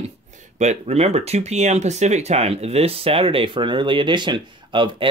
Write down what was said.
But remember, 2 p.m. Pacific time this Saturday for an early edition of